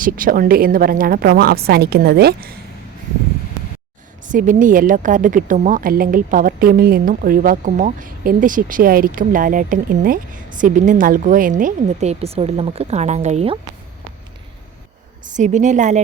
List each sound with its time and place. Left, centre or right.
0.0 s a woman's voice: right
4.3 s a woman's voice: right
15.4 s a woman's voice: right